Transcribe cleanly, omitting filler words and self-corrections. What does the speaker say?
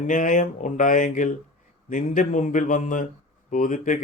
അന്യായം ഉണ്ടായെങ്കിൽ നിന്റെ മുമ്പിൽ വന്ന് ബോധിപ്പിക്ക.